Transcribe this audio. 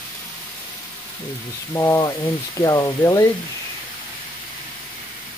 There's a small Inskow village.